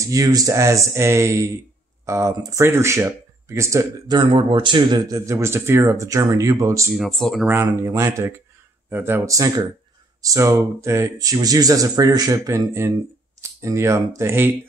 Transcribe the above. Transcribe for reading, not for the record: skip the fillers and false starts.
Used as a freighter ship, because during World War II, there was the fear of the German U-boats, you know, floating around in the Atlantic that would sink her. So she was used as a freighter ship in the